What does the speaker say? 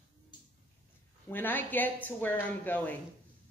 When I get to where I'm going,